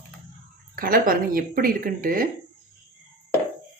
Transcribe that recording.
Colour பாருங்கள் எப்படி இருக்குன்ட்டு.